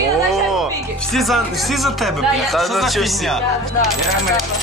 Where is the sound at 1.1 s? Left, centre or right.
Centre.